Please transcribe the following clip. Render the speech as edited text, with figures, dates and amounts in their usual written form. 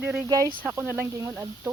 Diri guys, ako na lang gingon adto.